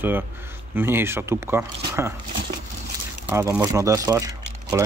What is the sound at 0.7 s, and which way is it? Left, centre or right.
Speech, centre.